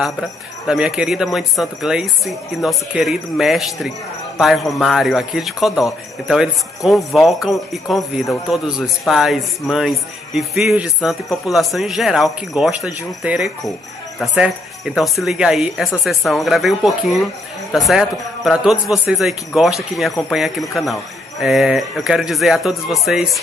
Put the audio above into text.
Bárbara, da minha querida mãe de Santo Gleice e nosso querido mestre Pai Romário, aqui de Codó. Então eles convocam e convidam todos os pais, mães e filhos de santo e população em geral que gosta de um terecô, tá certo? Então se liga aí, essa sessão, eu gravei um pouquinho, tá certo? Para todos vocês aí que gostam, que me acompanham aqui no canal. Eu quero dizer a todos vocês